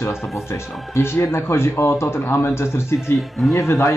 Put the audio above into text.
Raz to podkreślam. Jeśli jednak chodzi o Tottenham Manchester City, nie wydaje